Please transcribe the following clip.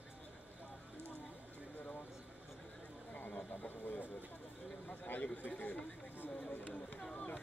No, tampoco voy a hacer. Ah, yo pensé que...